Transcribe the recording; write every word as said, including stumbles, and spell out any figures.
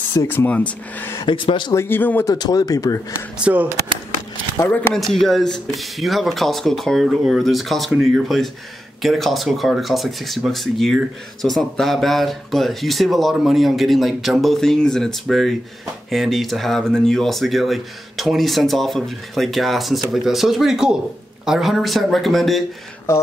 Six months, especially like even with the toilet paper. So I recommend to you guys, if you have a Costco card or there's a Costco near your place, get a Costco card. It costs like sixty bucks a year, so it's not that bad, but you save a lot of money on getting like jumbo things, and it's very handy to have. And then you also get like twenty cents off of like gas and stuff like that. So it's pretty cool. I one hundred percent recommend it. Uh,